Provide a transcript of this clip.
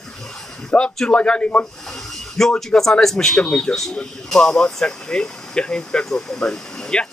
دب چھِ لگان یِمن، یِہوے چھُ گژھان اَسہِ مُشکِل وٕنکیٚس۔ آباد sector behind petrol pump. یتھ۔